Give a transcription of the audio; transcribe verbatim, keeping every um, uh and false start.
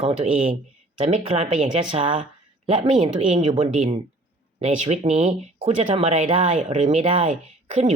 ของตัวเอง จะไม่คลานไปอย่างช้าๆ และไม่เห็นตัวเองอยู่บนดิน ในชีวิตนี้คุณจะทำอะไรได้หรือไม่ได้ขึ้นอยู่